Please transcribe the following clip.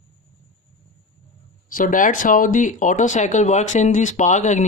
So that's how the Otto cycle works in the spark ignition.